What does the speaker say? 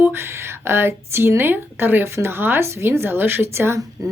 Ціни, тариф на газ, він залишиться.